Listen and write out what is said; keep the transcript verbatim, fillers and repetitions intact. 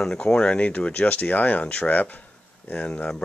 In the corner I need to adjust the ion trap and uh,